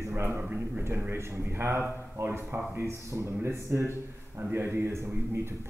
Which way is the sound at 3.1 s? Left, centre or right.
Right.